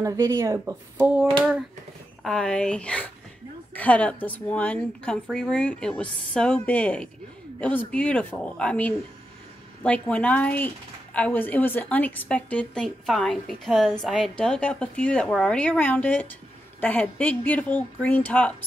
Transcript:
In a video before, I cut up this one comfrey root. It was so big. It was beautiful. I mean, like when it was an unexpected thing find because I had dug up a few that were already around it that had big, beautiful green tops.